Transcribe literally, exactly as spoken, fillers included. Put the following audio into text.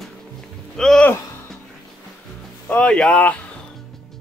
Oh, oh ja.